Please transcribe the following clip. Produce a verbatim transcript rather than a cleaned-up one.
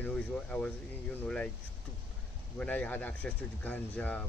You know, I was, you know, like to, when I had access to the ganja.